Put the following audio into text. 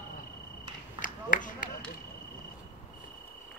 Boş.